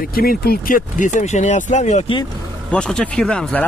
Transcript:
2 ming pul ketdi desam ishonyapsizlarmi yoki boshqacha fikrdamisizlar?